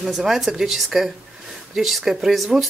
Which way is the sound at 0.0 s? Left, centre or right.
Centre.